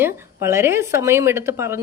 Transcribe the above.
വളരെ സമയമെടുത്ത് പറഞ്ഞു.